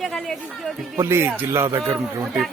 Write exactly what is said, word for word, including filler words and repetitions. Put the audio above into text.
పిప్పలి జిల్లా దగ్గర ఉన్నటువంటి.